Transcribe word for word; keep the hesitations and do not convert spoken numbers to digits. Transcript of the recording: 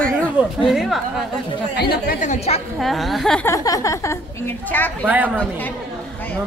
Ahí nos cuentan el chaco. En el chaco. Vaya, mami.